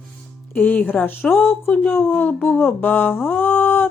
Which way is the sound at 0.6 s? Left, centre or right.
Left.